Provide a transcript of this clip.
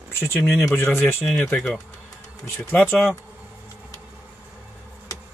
Przyciemnienie bądź rozjaśnienie tego wyświetlacza.